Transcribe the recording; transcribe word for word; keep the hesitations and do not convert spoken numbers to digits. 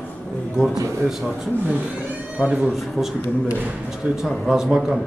Գործը այս հարցում մենք, քանի որ խոսքը գնում է ըստ էության ռազմական։